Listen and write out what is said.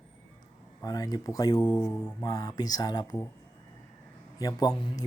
Para hindi po kayo mapinsala po. Yan po ang